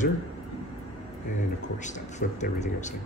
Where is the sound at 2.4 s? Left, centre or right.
Left.